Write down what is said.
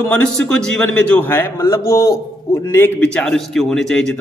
मनुष्य को जीवन में जो है मतलब वो नेक विचार उसके होने चाहिए।